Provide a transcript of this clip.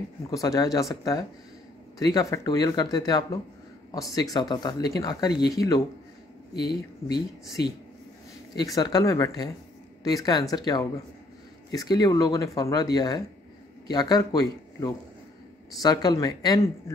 इनको सजाया जा सकता है। 3 का फैक्टोरियल करते थे आप लोग और 6 आता था, लेकिन अगर यही लोग A B C एक सर्कल में बैठे हैं तो इसका आंसर क्या होगा? इसके लिए उन लोगों ने फॉर्मूला दिया है कि अगर कोई लोग सर्कल में एन।